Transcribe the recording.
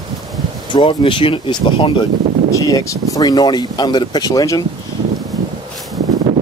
Driving this unit is the Honda GX390 unleaded petrol engine.